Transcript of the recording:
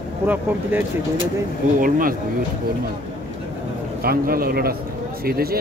Bura komple erkek öyle değil mi? Bu olmaz, bu YouTube olmaz. Kangal olarak şey diyeceğim.